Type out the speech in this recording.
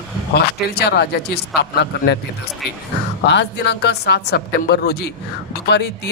हॉस्टेलच्या राजाची स्थापना करण्यात येत असते. आज दिनांक 7 सप्टेंबर रोजी दुपारी 3.